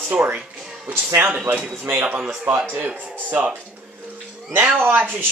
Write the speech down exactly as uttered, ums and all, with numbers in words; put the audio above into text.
Story, which sounded like it was made up on the spot too, 'cause it sucked. Now I'll actually